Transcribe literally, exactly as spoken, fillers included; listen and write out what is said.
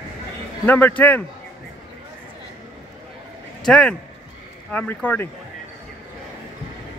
Number ten. ten. I'm recording.